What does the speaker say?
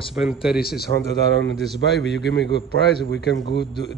Spend $3,600 on this bike, but you give me a good price, we can go do.